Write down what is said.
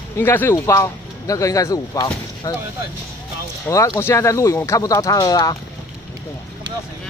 应该是5包，那个应该是5包。我现在在录影，我看不到他了啊。